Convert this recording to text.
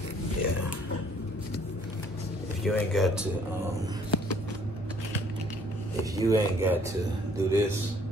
Yeah. If you ain't got to do this.